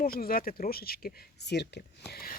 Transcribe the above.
Можна додати трошечки сірки.